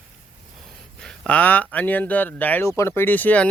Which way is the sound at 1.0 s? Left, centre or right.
Centre.